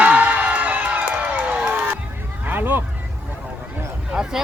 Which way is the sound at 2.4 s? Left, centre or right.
Right.